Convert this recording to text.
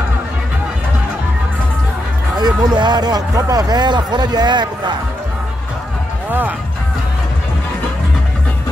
Aí, Balneário, ó, Copa Vela, fora de época. Ó.